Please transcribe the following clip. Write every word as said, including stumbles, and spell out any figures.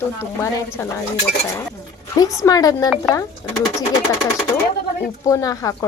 ತುಂಬಾ ಚೆನ್ನಾಗಿರುತ್ತೆ. ಮಿಕ್ಸ್ ಮಾಡಿದ ನಂತರ ರುಚಿಗೆ ತಕ್ಕಷ್ಟು ಉಪ್ಪನ್ನ.